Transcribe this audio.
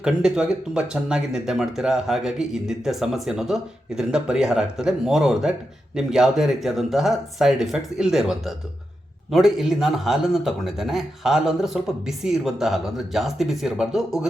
ಖಂಡಿತವಾಗಿ ತುಂಬ ಚೆನ್ನಾಗಿ ನಿದ್ದೆ ಮಾಡ್ತೀರಾ. ಹಾಗಾಗಿ ಈ ನಿದ್ದೆ ಸಮಸ್ಯೆ ಅನ್ನೋದು ಇದರಿಂದ ಪರಿಹಾರ ಆಗ್ತದೆ. More over that, ನಿಮ್ಗೆ ಯಾವುದೇ ರೀತಿಯಾದಂತಹ ಸೈಡ್ ಎಫೆಕ್ಟ್ಸ್ ಇಲ್ಲದೆ ಇರುವಂಥದ್ದು. ನೋಡಿ, ಇಲ್ಲಿ ನಾನು ಹಾಲನ್ನು ತಗೊಂಡಿದ್ದೇನೆ. ಹಾಲು ಅಂದರೆ ಸ್ವಲ್ಪ ಬಿಸಿ ಇರುವಂಥ ಹಾಲು, ಅಂದರೆ ಜಾಸ್ತಿ ಬಿಸಿ ಇರಬಾರ್ದು.